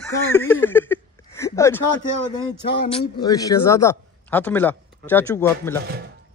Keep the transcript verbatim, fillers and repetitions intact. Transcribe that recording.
ओए शहजादा हाथ मिला, चाचू को हाथ मिला।